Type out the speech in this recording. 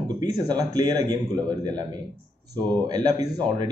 உங்கள் பீசஸ் எல்லாம் கிளியராக கேமுக்குள்ளே வருது எல்லாமே. ஸோ எல்லா பீசஸும் ஆல்ரெடி.